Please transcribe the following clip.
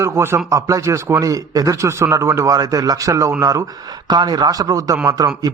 కోసం అప్లై చేసుకొని ఎదురు చూస్తున్నటువంటి వారైతే లక్షల్లో ఉన్నారు. కానీ రాష్ట్ర ప్రభుత్వం మాత్రం.